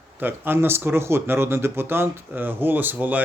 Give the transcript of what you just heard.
Так, Анна Скороход, народний депутат, голос волає.